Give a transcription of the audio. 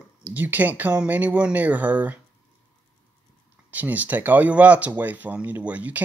You can't come anywhere near her. She needs to take all your rights away from you to where you can't.